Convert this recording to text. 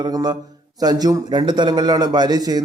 ഇറങ്ങുന്ന സഞ്ജുവും രണ്ട് തലങ്ങളിലാണ് ബാറ്റ് ചെയ്യുന്നത്.